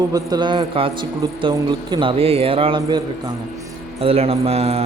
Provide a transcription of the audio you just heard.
ரூபத்தில் காட்சி கொடுத்தவங்களுக்கு நிறைய ஏராளம் பேர் இருக்காங்க. அதில் நம்ம.